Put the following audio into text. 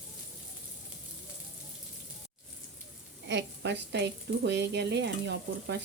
এক পাশটা একটু হয়ে গেলে আমি অপর পাশ।